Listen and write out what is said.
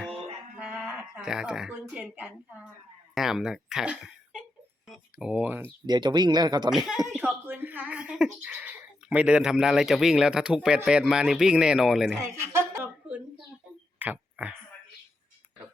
ค่ะค่ะ จ้าจ้า ขอบคุณเช่นกันค่ะ งามนะครับ โอ้เดี๋ยวจะวิ่งแล้วครับตอนนี้ ขอบคุณค่ะ ไม่เดินทำนานอะไรจะวิ่งแล้วถ้าถูก88มานี่วิ่งแน่นอนเลยเนี่ย ใช่ค่ะ ขอบคุณค่ะ ครับอ่ะ